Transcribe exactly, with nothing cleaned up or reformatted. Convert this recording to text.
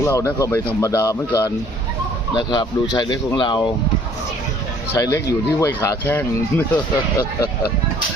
เรานะก็ไม่ธรรมดาเหมือนกัน นะครับ ดูชายเล็กของเรา ชายเล็กอยู่ที่ห้วยขาแข้ง